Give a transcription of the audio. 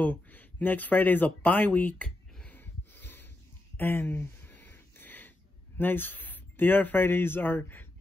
Next Friday is a bye week, and the other Fridays are